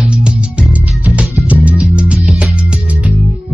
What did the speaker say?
(no speech)